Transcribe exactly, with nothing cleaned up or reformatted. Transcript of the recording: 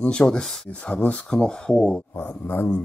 印象です。サブスクの方は何